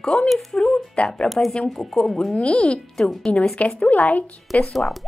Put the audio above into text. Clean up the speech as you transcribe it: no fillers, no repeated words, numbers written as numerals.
Come fruta para fazer um cocô bonito. E não esquece do like, pessoal.